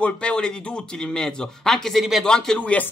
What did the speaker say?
Colpevole di tutti lì in mezzo. Anche se, ripeto, anche lui è